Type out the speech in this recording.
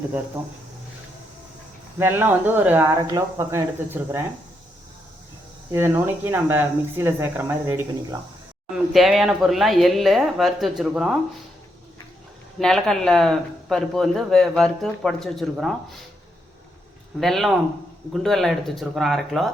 இதுக்கு அர்த்தம். வெல்லம் வந்து ஒரு 1/2 கிலோ பக்கம் எடுத்து வச்சுருக்கிறேன். இதை நுணுக்கி நம்ம மிக்சியில் சேர்க்குற மாதிரி ரெடி பண்ணிக்கலாம். நமக்கு தேவையான பொருள்லாம் எள் வறுத்து வச்சுருக்குறோம், நிலக்கடலை பருப்பு வந்து வறுத்து புடச்சி வச்சுருக்குறோம், வெல்லம் குண்டு வெல்லம் எடுத்து வச்சுருக்குறோம் 1/2 கிலோ.